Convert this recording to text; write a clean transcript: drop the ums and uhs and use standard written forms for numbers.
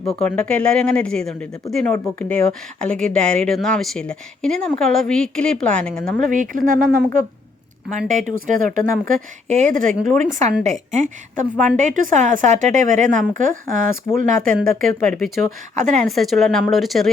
Book പണ്ടൊക്കെ എല്ലാവരും അങ്ങനെ ചെയ്തുകൊണ്ടിരുന്നത്. പുതിയ നോട്ട് ബുക്കിന്റെയോ അല്ലെങ്കിൽ ഡയറിയുടെ ഒന്നും ആവശ്യമില്ല. ഇനി നമുക്കുള്ള വീക്കിലി പ്ലാനിങ്. നമ്മൾ വീക്കിലി എന്ന് പറഞ്ഞാൽ നമുക്ക് മൺഡേ, ട്യൂസ്ഡേ തൊട്ട് നമുക്ക് ഏത്, including Sunday, Monday to Saturday വരെ നമുക്ക് സ്കൂളിനകത്ത് എന്തൊക്കെ പഠിപ്പിച്ചോ അതിനനുസരിച്ചുള്ള നമ്മളൊരു ചെറിയ.